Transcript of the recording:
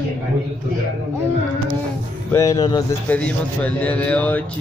Bueno, nos despedimos por el día de hoy.